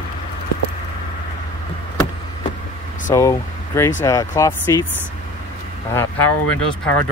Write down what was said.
So gray cloth seats, power windows, power